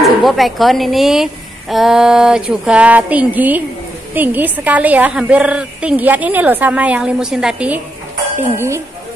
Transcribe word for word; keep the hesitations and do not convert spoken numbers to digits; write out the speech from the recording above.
Jumbo pegon ini eh, juga tinggi, tinggi sekali ya, hampir tinggian ini loh sama yang limusin tadi, tinggi.